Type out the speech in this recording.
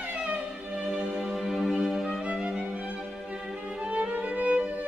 (no speech)